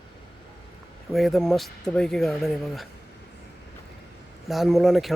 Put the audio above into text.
हे बघा, इथं मस्तपैकी गार्डन आहे बघा, लहान मुलांना खेळ.